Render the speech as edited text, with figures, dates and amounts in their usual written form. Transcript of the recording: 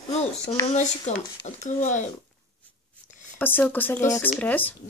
Ну, с ананасиком открываем. Посылку с Алиэкспресс.